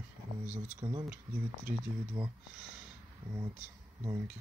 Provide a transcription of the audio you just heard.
Заводской номер 9392. Вот, новенький.